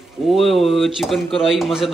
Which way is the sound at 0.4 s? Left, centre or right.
Centre.